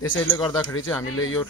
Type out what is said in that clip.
त्यसैले गर्दाखेरि चाहिँ हामीले यो।